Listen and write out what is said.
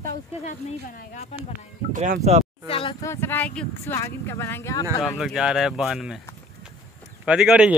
तो उसके साथ नहीं बनाएगा, अपन बनाएंगे। अरे हम सब चलो सोच रहा है कि सुहागिन का बनाएंगे आप। तो हम लोग जा रहे हैं वन में। कथी करेंगे?